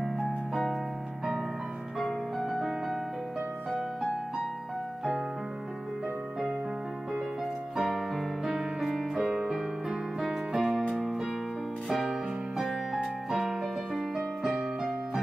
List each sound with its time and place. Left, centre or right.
0.0 s music: centre
2.0 s music: centre
7.7 s music: centre